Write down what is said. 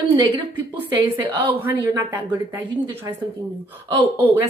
Negative people say, oh, honey, you're not that good at that. You need to try something new. Oh, that's